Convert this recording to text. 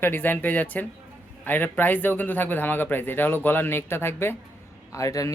একটা ডিজাইন পেয়ে যাচ্ছেন। আর এটার প্রাইসটাও কিন্তু থাকবে ধামাকা প্রাইস। এটা হলো গলার নেকটা থাকবে, আর এটা।